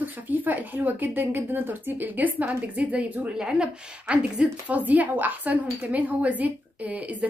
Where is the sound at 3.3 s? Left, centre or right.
Centre.